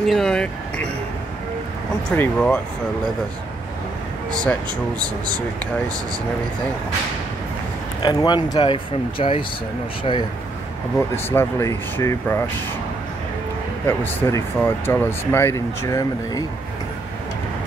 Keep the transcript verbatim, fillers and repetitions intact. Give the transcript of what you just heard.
You know, I'm pretty right for leather satchels and suitcases and everything. And one day from Jason, I'll show you, I bought this lovely shoe brush that was thirty-five dollars, made in Germany.